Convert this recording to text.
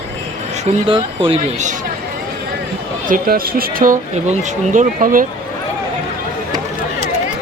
সুন্দর পরিবেশ, যেটা সুষ্ঠু এবং সুন্দরভাবে।